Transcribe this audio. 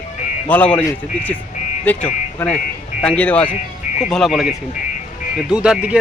ভালো ভালো জিনিস দেখছিস, দেখছো ওখানে টাঙ্গিয়ে দেওয়া আছে, খুব ভালো ভালো জিনিস কিন্তু। দুধার দিকে।